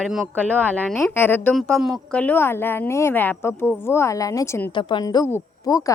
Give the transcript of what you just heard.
ముక్కలు, అలానే ఎర్రదుంప ముక్కలు, అలానే వేప పువ్వు, అలానే చింతపండు, ఉప్పు.